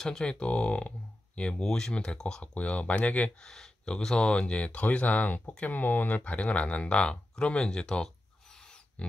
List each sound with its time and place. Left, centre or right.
0.0 s speech: centre
3.4 s speech: centre